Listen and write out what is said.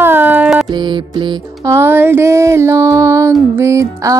Play, play all day long with